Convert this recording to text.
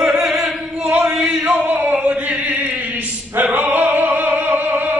E muoio disperato.